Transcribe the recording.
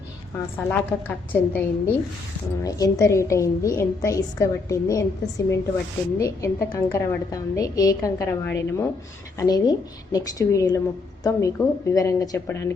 సలాక ఖర్చు ఎంత అయింది, ఎంత రేట్ అయింది, ఎంత ఇసుక పట్టింది, ఎంత సిమెంట్ పట్టింది, ఎంత కంకర పడుతుంది, ఏ కంకర వాడినాము అనేది నెక్స్ట్ వీడియోలో మొత్తం మీకు వివరంగా చెప్పడానికి.